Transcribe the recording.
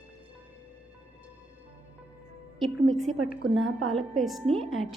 ఇప్పుడు మిక్సీ పట్టుకున్న పాలక్ పేస్ట్ని యాడ్.